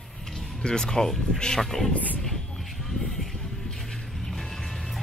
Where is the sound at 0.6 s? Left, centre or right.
Centre.